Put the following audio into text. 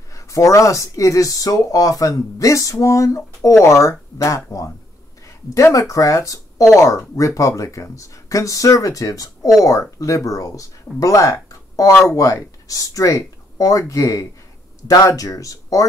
For us, it is so often this one or that one. Democrats or Republicans, conservatives or liberals, black or white, straight or gay, Dodgers or